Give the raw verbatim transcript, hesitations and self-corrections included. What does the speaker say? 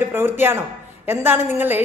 പ്രവൃത്തിയാണോ? എന്താണ് നിങ്ങൾ?